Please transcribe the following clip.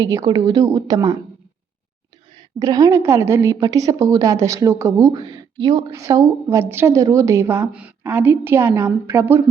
ಕೊಡುವುದು ಉತ್ತಮ. ಗ್ರಹಣ ಕಾಲದಲ್ಲಿ ಪಠಿಸಬಹುದಾದ ಶ್ಲೋಕವು ಯೋ ಸೌ ವಜ್ರಧರೋ ದೇವ ಆದಿತ್ಯಾನಾಂ ಪ್ರಭುರ್.